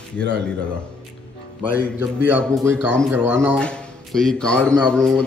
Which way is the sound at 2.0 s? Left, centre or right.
Centre.